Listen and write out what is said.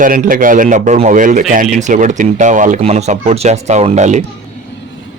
రెస్టారెంట్లే కాదండి, అప్పుడప్పుడు మొబైల్ క్యాంటీన్స్లో కూడా తింటా వాళ్ళకి మనం సపోర్ట్ చేస్తూ ఉండాలి.